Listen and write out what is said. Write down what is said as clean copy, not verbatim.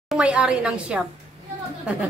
May-ari ng shop.